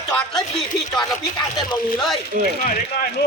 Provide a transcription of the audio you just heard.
จอดเลยพี่พี่จอดแล้วพี่กางเต็นท์มองนี้เลย เล็กน้อยเล็กน้อย.